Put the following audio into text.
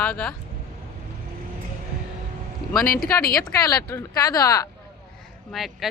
బాగా మన ఇంటికాడ ఈతకాయలు అట్టు కాదు మా యొక్క.